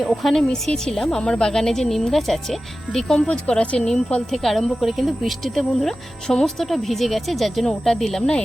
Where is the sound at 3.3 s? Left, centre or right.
Left.